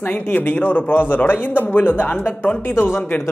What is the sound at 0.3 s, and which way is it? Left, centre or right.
Speech, left.